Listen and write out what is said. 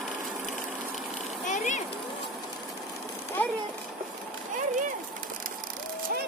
Эри. Эри. Эри.